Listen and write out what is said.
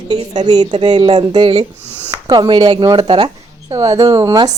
ಸರಿ ಈ ಥರ ಇಲ್ಲ ಅಂತೇಳಿ ಕಾಮಿಡಿಯಾಗಿ ನೋಡ್ತಾರೆ. ಸೊ ಅದು ಮಸ್ತ್.